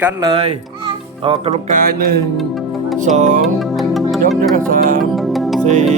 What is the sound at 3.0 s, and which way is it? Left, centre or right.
Music, right.